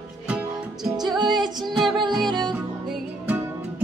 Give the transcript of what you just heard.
To do each and every little thing.